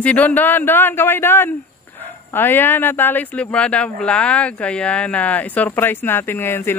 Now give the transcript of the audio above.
Si Don Don, Don, kaway Don! Ayan, at Alex Librada Vlog. Ayan, i-surprise natin ngayon sila.